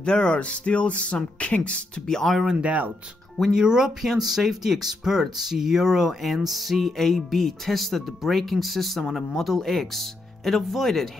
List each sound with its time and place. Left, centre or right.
0.0 s speech: centre
2.0 s speech: centre
2.5 s speech: right
3.5 s speech: centre
6.2 s music: centre